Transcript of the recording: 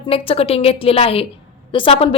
नेकचं cutting घेतलेलं आहे. जसं आपण.